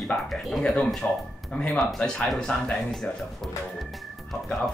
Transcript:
200嘅，咁其實都唔錯。咁起碼唔使踩到山頂嘅時候就賠到合膠。